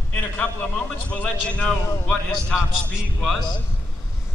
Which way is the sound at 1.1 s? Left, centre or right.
Centre.